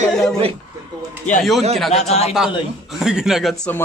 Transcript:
Yan. Ayun, kinagat sa mata. Tuloy. Kinagat sa mata.